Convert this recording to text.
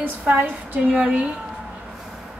It's 5 January.